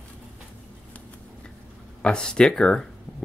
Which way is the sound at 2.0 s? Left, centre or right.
Centre.